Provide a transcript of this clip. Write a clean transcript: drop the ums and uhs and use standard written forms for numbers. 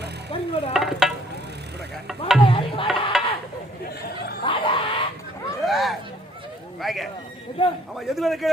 இறங்கி வாடா. வாடா, இறங்கி வாடா. வாடா. வாங்க. அவன் எது?